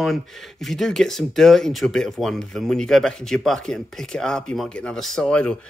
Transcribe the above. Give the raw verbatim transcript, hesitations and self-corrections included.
If you do get some dirt into a bit of one of them, when you go back into your bucket and pick it up, you might get another side, or